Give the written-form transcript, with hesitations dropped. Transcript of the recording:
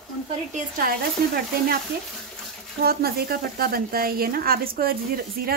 मुनफरिद test आएगा इसमें भरते में आपके, बहुत मज़े का भरता बनता है ये ना। आप इसको ज़ीरा।